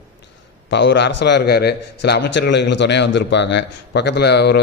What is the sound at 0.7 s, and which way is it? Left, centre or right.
A man's voice, left.